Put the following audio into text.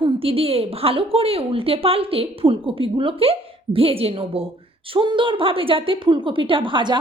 খুন্তি দিয়ে ভালো করে উল্টে পাল্টে ফুলকপিগুলোকে ভেজে নেব। সুন্দরভাবে যাতে ফুলকপিটা ভাজা।